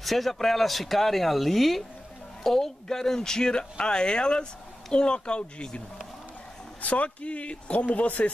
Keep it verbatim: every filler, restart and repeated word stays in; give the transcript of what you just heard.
Seja para elas ficarem ali ou garantir a elas um local digno. Só que, como vocês